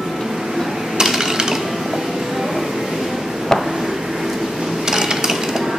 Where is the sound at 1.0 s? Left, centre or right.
Centre.